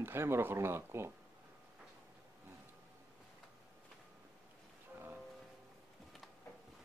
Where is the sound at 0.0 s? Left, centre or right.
Right.